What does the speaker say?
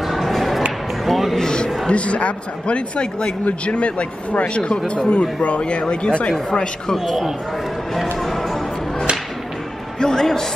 This is appetite, but it's like legitimate, like fresh cooked food, bro. Yeah, like it's like fresh cooked food. Yo, they have.